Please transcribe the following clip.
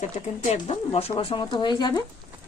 এটা কিন্তু একদম বসা বসা মতো হয়ে যাবে।